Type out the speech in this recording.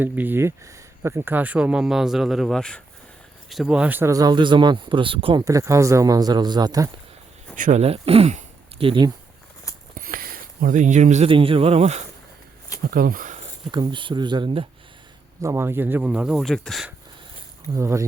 Bilgiyi. Bakın karşı orman manzaraları var. İşte bu ağaçlar azaldığı zaman burası komple Kaz Dağı manzaralı zaten. Şöyle geleyim. Orada incirimizde de incir var ama bakalım. Bakın bir sürü üzerinde. Zamanı gelince bunlar da olacaktır. Burada var.